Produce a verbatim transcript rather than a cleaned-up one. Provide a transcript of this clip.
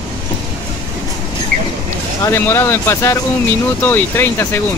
Ha demorado en pasar un minuto y treinta segundos.